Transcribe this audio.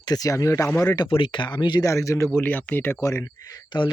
আমি এটা আমারও এটা পরীক্ষা। আমি যদি আরেকজনকে বলি আপনি এটা করেন, তাহলে।